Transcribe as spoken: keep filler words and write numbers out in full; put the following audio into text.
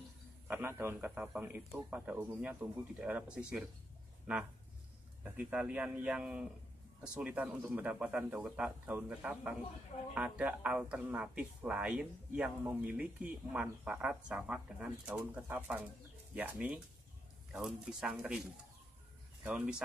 Karena daun ketapang itu pada umumnya tumbuh di daerah pesisir. Nah, bagi kalian yang kesulitan untuk mendapatkan daun ketapang, ada alternatif lain yang memiliki manfaat sama dengan daun ketapang, yakni daun pisang kering. Daun pisang.